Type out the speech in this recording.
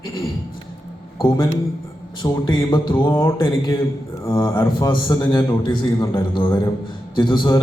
കൂമൻ shoot ചെയ്യുമ്പോൾ through out എനിക്ക് അർഫാസിനെ ഞാൻ നോട്ടീസ് ചെയ്യുന്നുണ്ടായിരുന്നു. കാര്യം ജിത്തു സാർ.